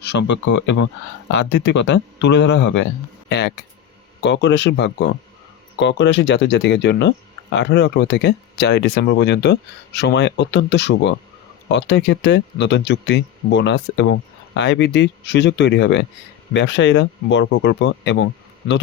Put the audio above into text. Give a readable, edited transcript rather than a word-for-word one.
সম্পর্ক এবং আধ্যাত্মিকতা তুলে ধরা হবে। ১. কর্কট রাশির ভাগ্য। কর্কট রাশির জাতক জাতিকার জন্য 18 অক্টোবর থেকে 4 ডিসেম্বর পর্যন্ত সময় অত্যন্ত শুভ। অর্থের ক্ষেত্রে নতুন চুক্তি, বোনাস এবং আয় বৃদ্ধির সুযোগ তৈরি হবে। ব্যবসায়ীরা বড় প্রকল্প এবং নতুন।